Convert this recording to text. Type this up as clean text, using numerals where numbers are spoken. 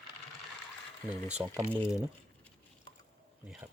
1 ถึง 2 กำมือเนาะ นี่ครับ